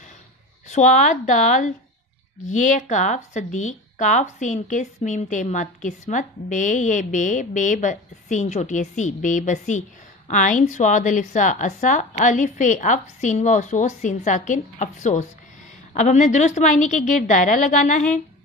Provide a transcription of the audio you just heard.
स्वाद दाल ये काफ सदीक, काफ सीन किस, मीम ते मत किस्मत, बे ये बे, बे सीन छोटी है सी बेबसी, आइन स्वाद अलिफ सा असा, अलिफ ए अफ, सीन व सोस, सीन साकिन अफसोस। अब हमने दुरुस्त मायने के गिर्द दायरा लगाना है।